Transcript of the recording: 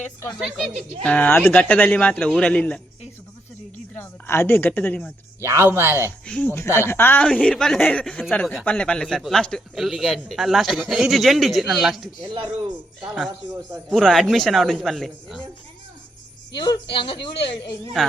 ಅದು ಘಟ್ಟದಲ್ಲಿ ಮಾತ್ರ, ಊರಲ್ಲಿ ಇಲ್ಲ. ಅದೇ ಘಟ್ಟದಲ್ಲಿ ಮಾತ್ರ. ಯಾವ ಮಾರೆ ಉಂಟಲ್ಲ. ಹಾ, ವೀರ್ ಪಲ್ಲೆ ಸರ್, ಪಲ್ಲೆ ಪಲ್ಲೆ ಸರ್, ಲಾಸ್ಟ್. ಇಲ್ಲಿಗೆ ಎಂಡ್. ಲಾಸ್ಟ್ ಈಜಿ ಜೆಂಡಿಜಿ ನನ್ನ ಲಾಸ್ಟ್. ಪೂರ ಅಡ್ಮಿಷನ್ ಆವಡೊಂಜಿ ಪಲ್ಲೆ. ಇವಳು ಹಂಗಾದ್ರೆ ಇವಳು.